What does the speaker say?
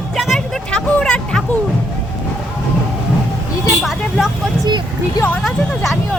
জায়গায় শুধু ঠাকুর আর ঠাকুর। কি যে বাজে ব্লগ করছি, ভিডিও অন আছে তো জানিও।